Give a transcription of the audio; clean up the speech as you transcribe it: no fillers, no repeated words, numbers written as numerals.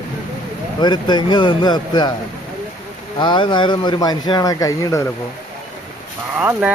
ഒരു തെങ്ങ് നിന്ന് കത്തുക. ആ നേരം ഒരു മനുഷ്യനാണ് കഴിഞ്ഞിട്ടുണ്ടാവില്ല. അപ്പൊ ആ.